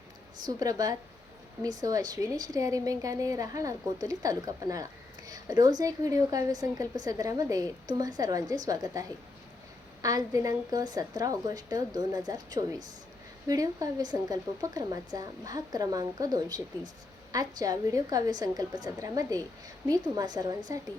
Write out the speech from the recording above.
सुप्रभात. मी सौ अश्विनी श्रीहरी मेंगाने, राहणार कोतोली, तालुका पन्हाळा. रोज एक व्हिडिओ काव्य संकल्प सदरामध्ये तुम्हा सर्वांचे स्वागत आहे. आज दिनांक 17 ऑगस्ट 2024. व्हिडिओ काव्य संकल्प उपक्रमाचा भाग क्रमांक 230. आजच्या व्हिडिओ काव्य संकल्प सदरामध्ये मी तुम्हा सर्वांसाठी.